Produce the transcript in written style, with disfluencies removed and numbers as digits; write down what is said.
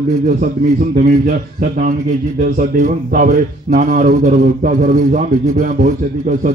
सद्मीसं तमेव च सद्दां केचित् सदैवं तावरे नानारौदरभक्ता सर्वेषां विजिप्रिया भविष्यति।